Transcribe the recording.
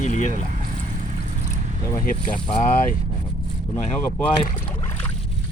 อีหลีนั่นแหละ แต่ว่าเฮ็ดกะไปนะครับตัวน้อยเขาก็ปล่อย